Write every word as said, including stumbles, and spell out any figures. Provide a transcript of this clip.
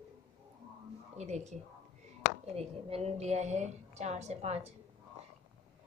ये देखिए, ये देखिए मैंने लिया है चार से पाँच।